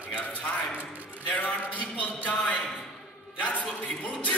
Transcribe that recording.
Out of time. There are people dying. That's what people do.